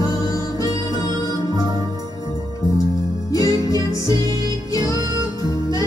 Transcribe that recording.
You can sing your.